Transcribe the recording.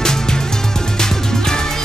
(no speech)